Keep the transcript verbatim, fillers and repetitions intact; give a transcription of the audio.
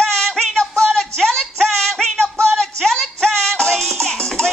Peanut butter jelly time. Peanut butter jelly time. Where you at?